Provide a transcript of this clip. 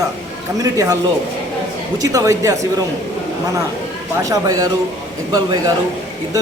Community హాల్లో ఉచిత వైద్య శిబిరం మన పాషాభాయ్ గారు, ఇక్బాల్ భాయ్ గారు ఇద్దరు.